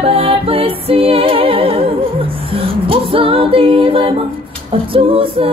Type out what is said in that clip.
Aprésyé'w pou santi vréman tout sa.